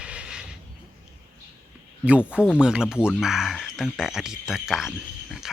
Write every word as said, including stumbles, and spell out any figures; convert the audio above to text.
อยู่คู่เมืองลำพูนมาตั้งแต่อดีตการนะครับ